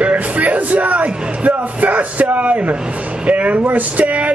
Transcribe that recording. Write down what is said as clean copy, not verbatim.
It feels like the first time, and we're standing.